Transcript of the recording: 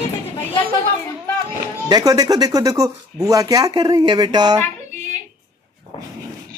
देखो देखो देखो देखो बुआ क्या कर रही है बेटा।